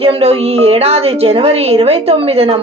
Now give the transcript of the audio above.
ఈ ఏడాది జనవరి 29న.